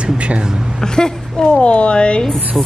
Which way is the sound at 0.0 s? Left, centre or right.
Right.